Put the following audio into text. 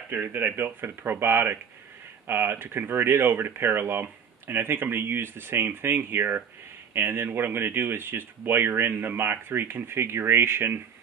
That I built for the Probotic to convert it over to parallel, and I think I'm going to use the same thing here. And then what I'm going to do is just wire in the Mach 3 configuration.